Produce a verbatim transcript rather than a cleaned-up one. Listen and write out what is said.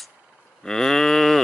うーん。